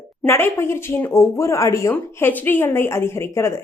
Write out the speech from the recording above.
நடைப்பயிற்சியின் ஒவ்வொரு அடியும் HDL அதிகரிக்கிறது.